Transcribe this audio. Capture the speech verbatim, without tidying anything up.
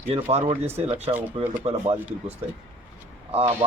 ఈయన ఫార్వర్డ్ చేస్తే లక్ష ముప్పై వేల రూపాయల బాధితులకు వస్తాయి. ఆ.